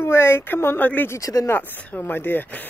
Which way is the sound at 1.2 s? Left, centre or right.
Left.